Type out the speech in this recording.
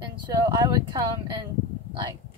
And so I would come and like